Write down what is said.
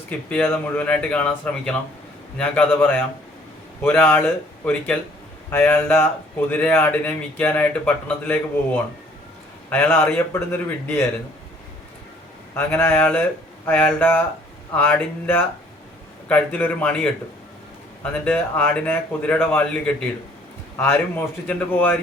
Skip ചെയ്യാതെ മുഴുവനായിട്ട് കാണാൻ ശ്രമിക്കണം. ഞാൻ കഥ പറയാം. ഒരാൾ ഒരിക്കൽ അയാളുടെ കുതിര ആടിനെ വിൽക്കാനായിട്ട് പട്ടണത്തിലേക്ക് പോവുകയാണ്. അയാൾ അറിയപ്പെടുന്നൊരു വിഡ്ഢിയായിരുന്നു. അങ്ങനെ അയാൾ അയാളുടെ ആടിന്റെ കഴുത്തിലൊരു മണി കെട്ടും. എന്നിട്ട് ആടിനെ കുതിരയുടെ വാലിൽ കെട്ടിയിടും. ആരും മോഷ്ടിച്ചിട്ട് പോകാതിരിക്കാൻ.